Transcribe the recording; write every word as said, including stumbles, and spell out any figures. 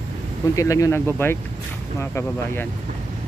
Kunti lang yung nagbabike mga kababayan.